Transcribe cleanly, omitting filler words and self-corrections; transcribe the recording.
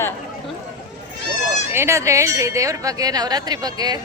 ಏನಾದ್ರೂ ಹೇಳ್ರಿ ದೇವ್ರ ಬಗ್ಗೆ, ನವರಾತ್ರಿ ಬಗ್ಗೆ.